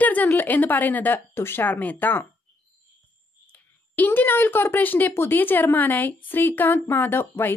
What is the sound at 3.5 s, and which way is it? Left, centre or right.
A woman's voice, left.